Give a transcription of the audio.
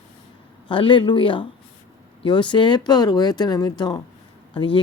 அல்லேலூயா. யோசேப்பை அவர் உயர்த்த நிமித்தம் அந்த.